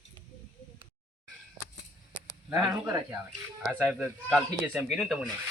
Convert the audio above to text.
લહણ શું કરે છે હવે? હા સાહેબ, કાલ થઈ જશે એમ કીધું ને તમને.